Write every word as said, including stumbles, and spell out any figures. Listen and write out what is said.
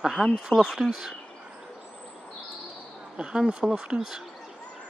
A handful of fruit. A handful of fruit.